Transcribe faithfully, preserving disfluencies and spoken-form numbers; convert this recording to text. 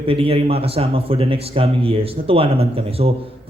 Pwede niya rin makasama for the next coming years. Natuwa naman kami. So,